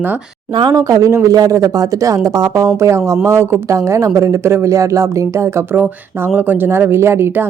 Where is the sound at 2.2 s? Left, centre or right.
Right.